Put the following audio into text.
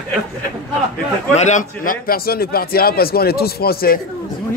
Madame, personne ne partira parce qu'on est tous français.